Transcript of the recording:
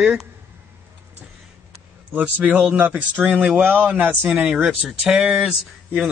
Looks to be holding up extremely well. I'm not seeing any rips or tears. Even